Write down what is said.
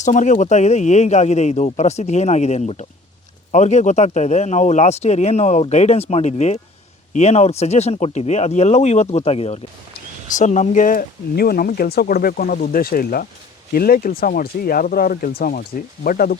ಕಸ್ಟಮರ್ಗೆ ಗೊತ್ತಾಗಿದೆ ಹೇಗಾಗಿದೆ ಇದು ಪರಿಸ್ಥಿತಿ ಏನಾಗಿದೆ ಅಂದ್ಬಿಟ್ಟು ಅವ್ರಿಗೆ ಗೊತ್ತಾಗ್ತಾ ಇದೆ. ನಾವು ಲಾಸ್ಟ್ ಇಯರ್ ಏನು ಅವ್ರು ಗೈಡೆನ್ಸ್ ಮಾಡಿದ್ವಿ, ಏನು ಅವ್ರಿಗೆ ಸಜೆಷನ್ ಕೊಟ್ಟಿದ್ವಿ, ಅದು ಎಲ್ಲವೂ ಇವತ್ತು ಗೊತ್ತಾಗಿದೆ ಅವ್ರಿಗೆ. ಸರ್, ನಮಗೆ ನೀವು ನಮಗೆ ಕೆಲಸ ಕೊಡಬೇಕು ಅನ್ನೋದು ಉದ್ದೇಶ ಇಲ್ಲ. ಎಲ್ಲೇ ಕೆಲಸ ಮಾಡಿಸಿ, ಯಾರದ್ರಾರು ಕೆಲಸ ಮಾಡಿಸಿ, ಬಟ್ ಅದು.